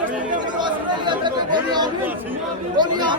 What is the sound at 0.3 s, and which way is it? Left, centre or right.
Chatter, centre.